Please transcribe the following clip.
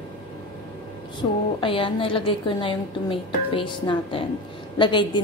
So, ayan, nilagay ko na yung tomato paste natin. Lagay din